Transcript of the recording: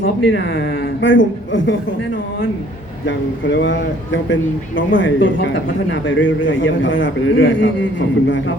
ท็อปนี่นะ ไม่ผม แน่นอน ยังเขาเรียกว่ายังเป็นน้องใหม่ ตัวท็อปแต่พัฒนาไปเรื่อยๆเยี่ยมครับ พัฒนาไปเรื่อยๆครับ ขอบคุณมากครับ